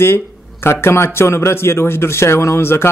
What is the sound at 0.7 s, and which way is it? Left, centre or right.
Speech, left.